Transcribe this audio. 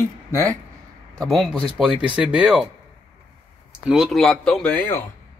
né? Tá bom? Vocês podem perceber, ó. No outro lado também, ó.